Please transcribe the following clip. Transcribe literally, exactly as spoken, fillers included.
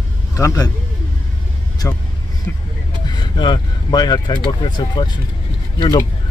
Dranbleiben. Ciao. Ja, Mai hat keinen Bock mehr zu quatschen. You know.